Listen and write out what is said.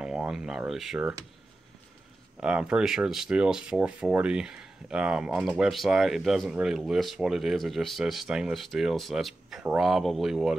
One, not really sure. I'm pretty sure the steel is 440. On the website, it doesn't really list what it is. It just says stainless steel, so that's probably what